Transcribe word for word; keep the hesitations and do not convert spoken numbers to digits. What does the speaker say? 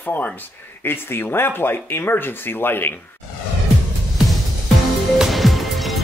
Farms. It's the Lamplight Emergency Lighting.